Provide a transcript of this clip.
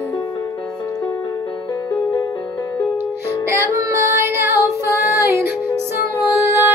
Never mind, I'll find someone.